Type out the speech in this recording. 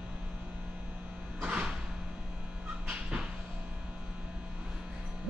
(no speech)